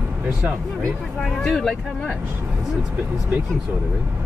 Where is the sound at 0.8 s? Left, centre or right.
Centre.